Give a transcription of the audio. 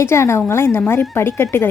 Age ஆனவங்களாம் இந்த மாதிரி படிக்கட்டுகள்.